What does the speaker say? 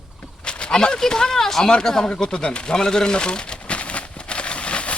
এটা কি ধরনের অসভ্যতা? আমার কাছে আমাকে করতে দেন, ঝামেলা করেন না তো।